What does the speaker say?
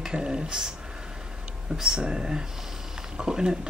Case of, say, cutting it.